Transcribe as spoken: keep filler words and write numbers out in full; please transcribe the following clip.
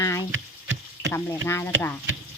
าย ตำแหลกง่ายแล้วจ้ะ